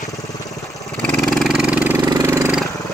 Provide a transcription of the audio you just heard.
(no speech)